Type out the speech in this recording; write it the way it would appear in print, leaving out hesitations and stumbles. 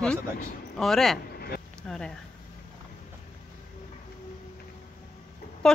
Είμαστε εντάξει. Ωραία. Ωραία.